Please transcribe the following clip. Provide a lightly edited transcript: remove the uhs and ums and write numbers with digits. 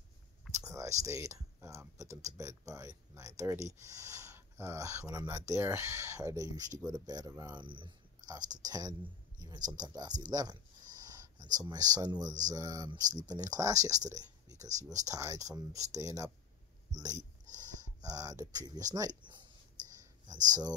I stayed, put them to bed by 9:30. When I'm not there, they usually go to bed around after 10, even sometimes after 11. And so my son was sleeping in class yesterday because he was tired from staying up late the previous night. And so